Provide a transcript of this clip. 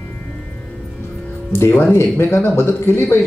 देवानी एकमेकांना मदत केली पाहिजे.